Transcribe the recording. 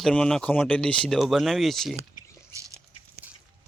ખેતરમાં નાખવા માટે દેશી દવા બનાવીએ છીએ.